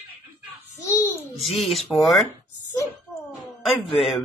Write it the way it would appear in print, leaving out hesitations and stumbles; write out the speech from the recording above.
Z. Z is for? Zippo. Ay, very